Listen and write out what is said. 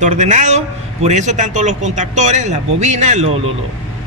Ordenado, por eso tanto los contactores, las bobinas,